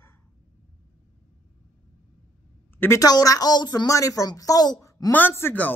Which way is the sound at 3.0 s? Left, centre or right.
Left.